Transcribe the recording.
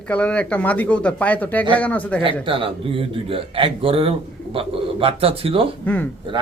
কালারের একটা মাদি কবুতর, পায়ে তো ট্যাগ লাগানো আছে দেখা যায়। একটা না, দুইটা এক ঘরের বাচ্চা ছিল।